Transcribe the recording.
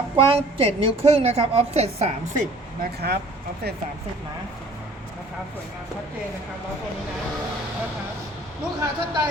กว้าง 7 นิ้วครึ่งนะครับ offset 30 นะครับ offset 30 นะครับ สวยงามชัดเจนนะครับล้อตัวนี้นะครับ ลูกค้าท่านใด